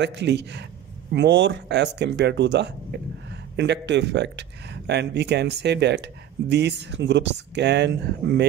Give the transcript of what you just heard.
Directly more as compared to the inductive effect, and we can say that these groups can